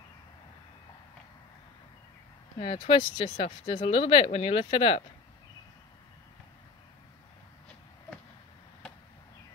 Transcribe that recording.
Now twist yourself just a little bit when you lift it up.